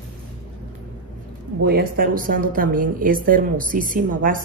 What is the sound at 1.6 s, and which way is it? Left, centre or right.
A woman's voice, right.